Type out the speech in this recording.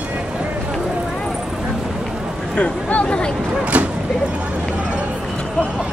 Oh my God.